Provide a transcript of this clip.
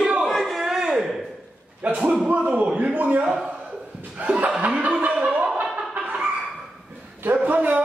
뭐야 이게? 야, 저게 뭐야 저거? 일본이야? 일본이야 너? 개판이야.